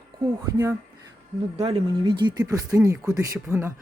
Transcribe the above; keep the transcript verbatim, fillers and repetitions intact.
Кухня. Ну, далі мені відійти просто нікуди, щоб вона.